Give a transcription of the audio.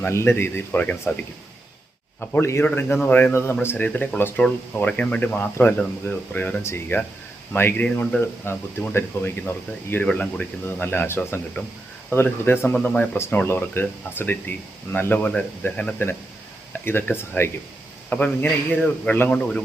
നല്ല രീതിയിൽ കുറയ്ക്കാൻ സാധിക്കും. അപ്പോൾ ഈ ഒരു ഡ്രിങ്ക് എന്ന് പറയുന്നത് നമ്മുടെ ശരീരത്തിലെ കൊളസ്ട്രോൾ കുറയ്ക്കാൻ വേണ്ടി മാത്രമല്ല നമുക്ക് പ്രയോജനം ചെയ്യുക. മൈഗ്രെയിൻ കൊണ്ട് ബുദ്ധിമുട്ട് അനുഭവിക്കുന്നവർക്ക് ഈ ഒരു വെള്ളം കുടിക്കുന്നത് നല്ല ആശ്വാസം കിട്ടും. അതുപോലെ ഹൃദയ സംബന്ധമായ പ്രശ്നമുള്ളവർക്ക് അസിഡിറ്റി, നല്ലപോലെ ദഹനത്തിന് ഇതൊക്കെ സഹായിക്കും. അപ്പം ഇങ്ങനെ ഈ ഒരു വെള്ളം കൊണ്ട്.